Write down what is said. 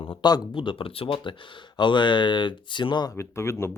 Так, буде працювати, але ціна, відповідно,